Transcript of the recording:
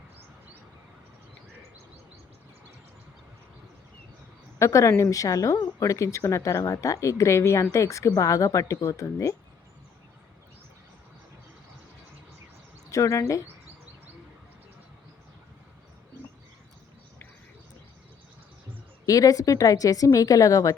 ఒక 2 నిమిషాలు ఉడికించుకున్న తర్వాత ఈ గ్రేవీ అంతా ఎగ్స్కి బాగా పట్టిపోతుంది. చూడండి, ఈ రెసిపీ ట్రై చేసి మీకు ఎలాగా